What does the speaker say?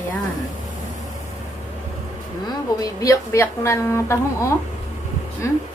Ayan. Bumibiyak-biyak na ng tahong, oh.